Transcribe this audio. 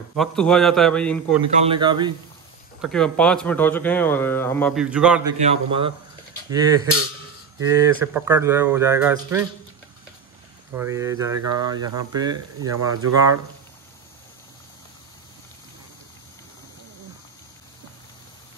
वक्त हुआ जाता है भाई इनको निकालने का भी, तकरीबन 5 मिनट हो चुके हैं। और हम अभी जुगाड़ देखें आप हमारा, ये ऐसे पकड़ जो है वो जाएगा इसमें और ये जाएगा यहाँ पे, ये हमारा जुगाड़।